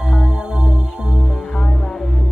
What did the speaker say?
High elevations and high latitudes.